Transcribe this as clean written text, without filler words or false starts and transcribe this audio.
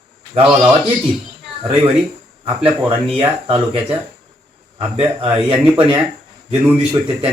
गावागावात येतील. रविवारी आपल्या पोरांनी या तालुक्याच्या यांनी पण या जे नोंदी शोधते.